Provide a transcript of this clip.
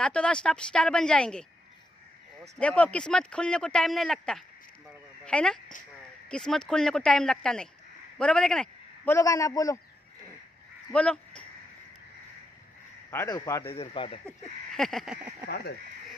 रातों रात आप स्टार बन जाएंगे। देखो, किस्मत खुलने को टाइम नहीं लगता है ना? किस्मत खुलने को टाइम लगता नहीं। बरोबर है कि नहीं? बोलो गाना, बोलो बोलो। పాట పాట, ఇదే పాట పాట.